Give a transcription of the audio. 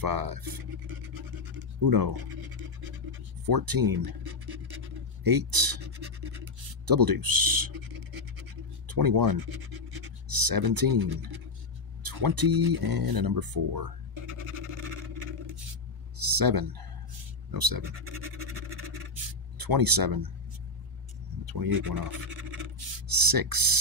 5. Uno. 14. 8. Double deuce. 21. 17. 20, and a number 4. 7. No 7. 27. 28 went off. 6.